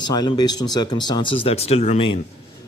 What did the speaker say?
Asylum based on circumstances that still remain.